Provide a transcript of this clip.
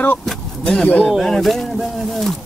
Bene, bene, bene, bene, bene, bene.